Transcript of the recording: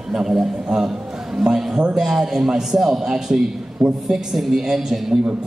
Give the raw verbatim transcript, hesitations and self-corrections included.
not my dad, uh, my her dad and myself actually were fixing the engine. We were.